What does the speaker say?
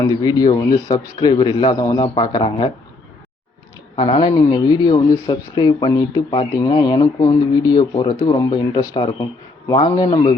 அந்த வீடியோ வந்து சப்ஸ்கிரைபர் இல்லாதவங்க தான் பார்க்குறாங்க. அதனால் நீங்கள் வீடியோ வந்து சப்ஸ்கிரைப் பண்ணிவிட்டு பார்த்தீங்கன்னா எனக்கும் வந்து வீடியோ போடுறதுக்கு ரொம்ப இன்ட்ரெஸ்ட்டாக இருக்கும். வாங்க நம்ம.